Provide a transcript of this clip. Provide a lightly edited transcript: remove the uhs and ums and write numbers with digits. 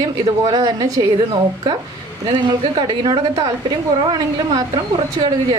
ഇതുപോലെ തന്നെ ചെയ്ത് നോക്കുക. പിന്നെ നിങ്ങൾക്ക് കടുകിനോടൊക്കെ താല്പര്യം കുറവാണെങ്കിൽ മാത്രം കുറച്ച് കടുക്.